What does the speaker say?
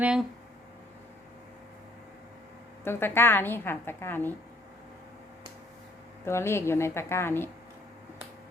นึง ตรงตะกร้านี้ค่ะ ตะกร้านี้ ตัวเลขอยู่ในตะกร้านี้